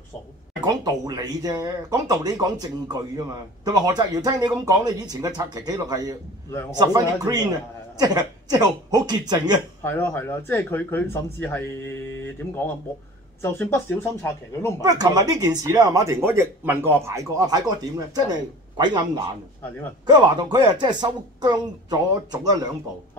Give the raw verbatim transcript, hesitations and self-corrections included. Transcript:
數。講道理啫，講道理講證據啊嘛。同埋何澤堯聽你咁講咧，以前嘅策騎記錄係良好十分之 clean 啊，即係即係好潔淨嘅。係咯係咯，即係佢佢甚至係點講啊？冇，就算不小心策騎，佢都唔係。不過琴日呢件事咧，阿馬田我亦問過阿牌哥，阿牌哥點咧？真係鬼揞眼啊！係點啊？佢話到佢啊，即係收僵咗早一兩步。